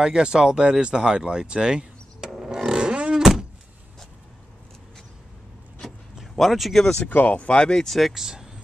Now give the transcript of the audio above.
I guess all that is the highlights, eh? Why don't you give us a call? 586.